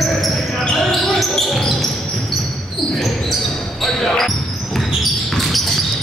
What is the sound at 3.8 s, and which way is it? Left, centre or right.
Basketball bounce, centre.